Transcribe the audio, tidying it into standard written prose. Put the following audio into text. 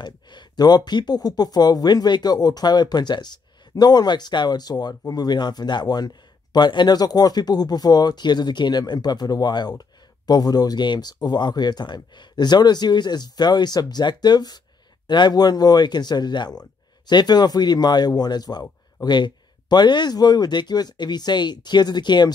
There are people who prefer Wind Waker or Twilight Princess. No one likes Skyward Sword. We're moving on from that one. And there's, of course, people who prefer Tears of the Kingdom and Breath of the Wild. Both of those games over Ocarina of Time. The Zelda series is very subjective, and I wouldn't really consider that one. Same thing with 3D Mario 1 as well. Okay? But it is really ridiculous if you say Tears of the Kingdom.